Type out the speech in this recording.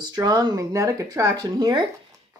Strong magnetic attraction here.